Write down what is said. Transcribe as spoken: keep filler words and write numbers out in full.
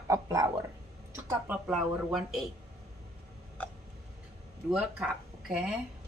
Of flour. Two cup of flour, one egg. Dua cup, oke.